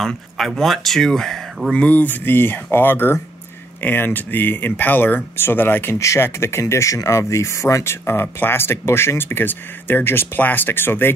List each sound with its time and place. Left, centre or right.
0.0 s speech: centre
1.7 s speech: centre
5.9 s speech: left